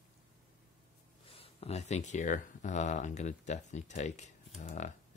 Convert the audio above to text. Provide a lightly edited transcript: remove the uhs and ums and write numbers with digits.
And I think here I'm going to definitely take.